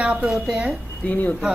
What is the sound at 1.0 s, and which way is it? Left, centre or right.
Speech, left.